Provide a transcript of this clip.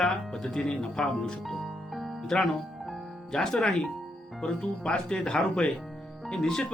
पद्धतीने नफा मिळू शकतो. मित्रांनो, जास्त नाही, परंतु 5 ते 10 रुपये हे निश्चित.